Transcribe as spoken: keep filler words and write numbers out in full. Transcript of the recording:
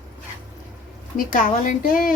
మీకు కావాలంటే.